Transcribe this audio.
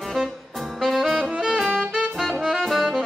(no speech)